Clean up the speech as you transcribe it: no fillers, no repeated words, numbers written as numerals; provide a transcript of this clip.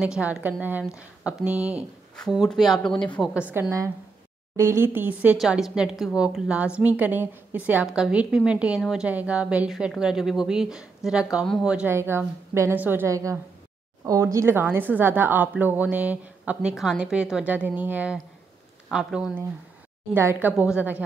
ख्याल करना है, अपनी फूड पे आप लोगों ने फोकस करना है। डेली 30 से 40 मिनट की वॉक लाजमी करें, इससे आपका वेट भी मेंटेन हो जाएगा, बेली फैट वगैरह जो भी वो भी ज़रा कम हो जाएगा, बैलेंस हो जाएगा। और जी लगाने से ज़्यादा आप लोगों ने अपने खाने पे तवज्जो देनी है, आप लोगों ने डाइट का बहुत ज़्यादा ख्याल।